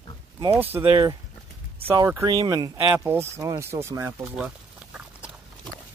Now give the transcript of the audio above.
Most of their sour cream and apples. Oh, there's still some apples left.